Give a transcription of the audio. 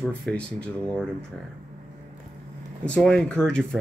we're facing to the Lord in prayer. And so I encourage you, friends,